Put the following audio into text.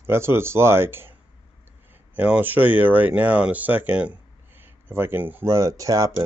That's what it's like. And I'll show you right now in a second if I can run a tap.